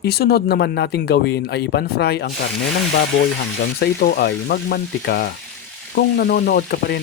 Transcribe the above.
Isunod naman nating gawin ay ipan-fry ang karne ng baboy hanggang sa ito ay magmantika. Kung nanonood ka pa rin.